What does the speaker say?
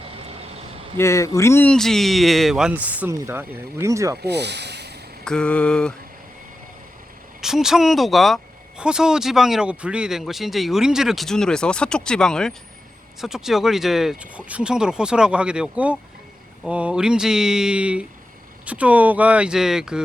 예, 의림지에 왔습니다. 예, 의림지 왔고 그 충청도가 호서지방이라고 분리된 것이 이제 이 의림지를 기준으로 해서 서쪽 지역을 이제 충청도를 호서라고 하게 되었고, 의림지 축조가 이제 그